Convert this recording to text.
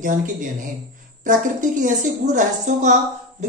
विज्ञान की देन है। प्रकृति के ऐसे गूढ़ रहस्यों का।